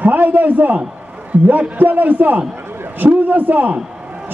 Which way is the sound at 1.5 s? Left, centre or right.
Right.